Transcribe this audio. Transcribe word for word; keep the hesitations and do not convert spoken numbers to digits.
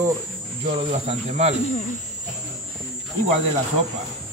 Yo lo vi bastante mal. Igual de la sopa.